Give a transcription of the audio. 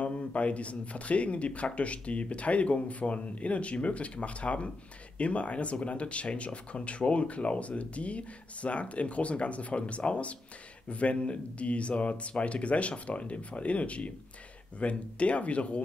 bei diesen Verträgen, die praktisch die Beteiligung von Innogy möglich gemacht haben, immer eine sogenannte Change of Control Klausel. Die sagt im Großen und Ganzen Folgendes aus: Wenn dieser zweite Gesellschafter, in dem Fall Innogy, wenn der wiederum